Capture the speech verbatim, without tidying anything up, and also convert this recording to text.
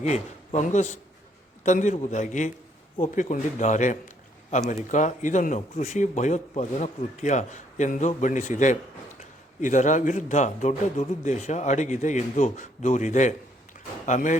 Fungus ತಂದಿರುವುದಾಗಿ ಒಪ್ಪಿಕೊಂಡಿದ್ದಾರೆ. America ಇದನ್ನು ಕೃಷಿ ಭಯೋತ್ಪಾದನಾ ಕೃತ್ಯ ಎಂದು ಬಣ್ಣಿಸಿದೆ. ಇದರ ವಿರುದ್ಧ ದೊಡ್ಡ ದುರುದ್ದೇಶ ಅಡಗಿದೆ ಎಂದು ದೂರಿದೆ. ಅಮೆರಿಕ.